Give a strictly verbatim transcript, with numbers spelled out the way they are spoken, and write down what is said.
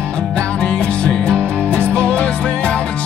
I'm down, he said. This boy's well.